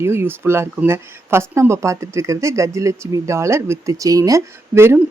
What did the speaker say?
யூஸ்ஃபுல்லாக இருக்குங்க. ஃபஸ்ட் நம்ம பார்த்துட்டு இருக்கிறது கஜலட்சுமி dollar with chain. வெறும்